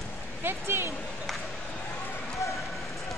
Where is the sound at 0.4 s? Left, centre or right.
Right.